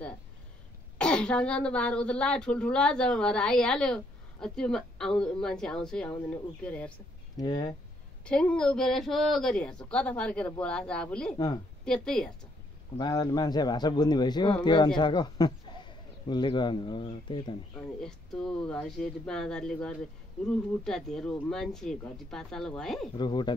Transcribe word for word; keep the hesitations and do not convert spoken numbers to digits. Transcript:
सानो सानो बाँदर उता ठुल्ठुला जम्मा भएर आइहाल्यो। त्यो आउ मान्छे आउँछ कि आउँदैन उभिएर हेर्छ। ए ठ्याङ्ग उभिएर यसो गरी हेर्छ, कता फर्केर बोलाएको छ आफूले त्यतै हेर्छ। बाँदरले मान्छे भाषा बुझ्ने भइसक्यो, त्यो अनुसारको उसले गर्ने हो। त्यही त नि। अनि यस्तो भएपछि बाँदरले गरेर रुख बुट्टा धेरो मान्छे घटी पातलो भए। रुख बुट्टा।